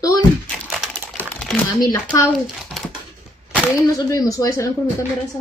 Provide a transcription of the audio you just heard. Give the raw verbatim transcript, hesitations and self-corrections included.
Tun. Mga ami lakaw. Ayun mas udoy masuway sa lang ko may kamera sa.